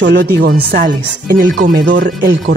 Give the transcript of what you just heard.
Loti González, en el comedor El